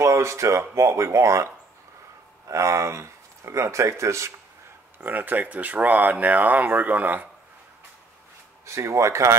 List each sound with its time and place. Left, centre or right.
0.0 s speech: right
5.0 s speech: right
8.6 s speech: right